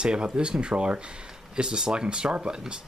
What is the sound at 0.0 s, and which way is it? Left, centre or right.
Speech, right.